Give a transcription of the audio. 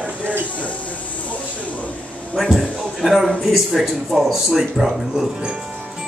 Wait a minute. I know he's fixing to fall asleep probably a little bit.